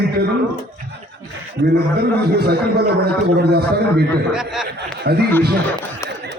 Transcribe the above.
పెట్టారు. వీళ్ళిద్దరూ తీసుకుని సైకిల్ బండి పడితే ఒకటి చేస్తానని పెట్టారు. అది విషయం.